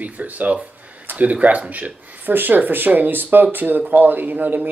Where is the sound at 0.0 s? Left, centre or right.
Right.